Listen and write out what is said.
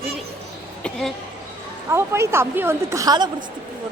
அவ போய் தம்பி வந்து காலை பிடிச்சி தூக்கி.